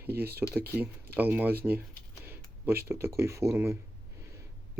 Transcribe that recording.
Є отакі алмазні, бачите, такої форми.